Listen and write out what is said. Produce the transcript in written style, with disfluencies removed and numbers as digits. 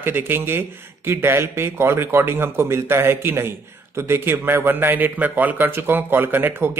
के देखेंगे कि डायल पे कॉल रिकॉर्डिंग हमको मिलता है कि नहीं। तो देखिए मैं 198 में कॉल कर चुका हूँ, कॉल कनेक्ट हो गया।